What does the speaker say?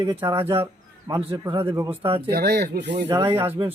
থেকে 4000 মানুষের প্রসাদের ব্যবস্থা আছে। যারাই আসবে সবাই যারাই আসবেন।